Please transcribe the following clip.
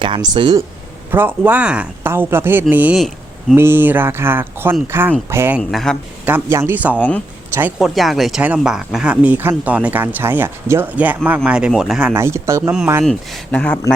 การซื้อ เพราะว่าเตาประเภทนี้มีราคาค่อนข้างแพงนะครับ กับอย่างที่ 2 ใช้โคตรยากเลยใช้ลำบากนะฮะมีขั้นตอนในการใช้อ่ะเยอะแยะมากมายไปหมดนะฮะไหนจะเติมน้ำมันนะครับ